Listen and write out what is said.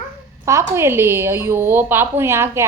ಪಾಪು ಎಲ್ಲಿ? ಅಯ್ಯೋ, ಪಾಪು ಯಾಕೆ?